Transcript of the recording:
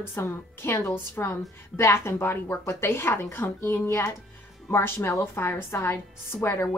Some candles from Bath and Body Work, but they haven't come in yet. Marshmallow Fireside, Sweater.